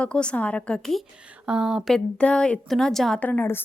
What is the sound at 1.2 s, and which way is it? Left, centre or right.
Speech, centre.